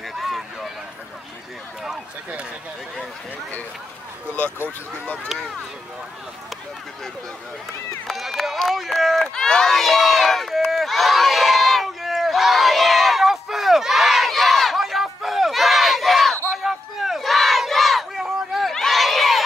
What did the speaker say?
At the 30-yard line. Shake hands, guys. Shake hands, shake hands, shake hands, shake hands. Good luck, coaches. Good luck, team. Have a good day today, guys. Can I get an oh yeah? Oh yeah! Oh yeah! Oh yeah! Oh yeah! Oh yeah! How y'all feel? How y'all feel? How y'all feel? We are hard at.